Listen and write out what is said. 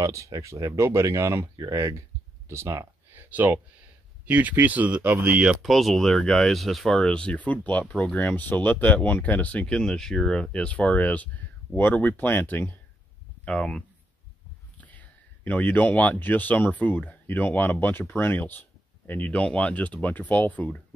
Actually have dough bedding on them. Your ag does not. So huge piece of the puzzle there, guys, as far as your food plot program. So let that one kind of sink in this year as far as what are we planting. You know, you don't want just summer food. You don't want a bunch of perennials, and you don't want just a bunch of fall food.